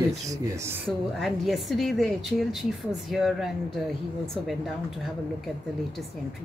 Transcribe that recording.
Yes. So, and yesterday the HAL chief was here and he also went down to have a look at the latest entry.